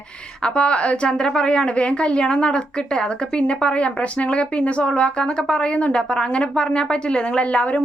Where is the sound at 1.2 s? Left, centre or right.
Centre.